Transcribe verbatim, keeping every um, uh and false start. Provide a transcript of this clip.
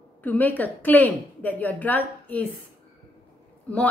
To make a claim that your drug is more.